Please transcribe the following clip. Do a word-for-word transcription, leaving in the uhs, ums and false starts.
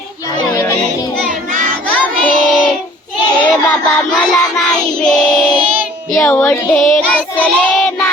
हे बाबा, मला नाही वेळ, एवढे कसले.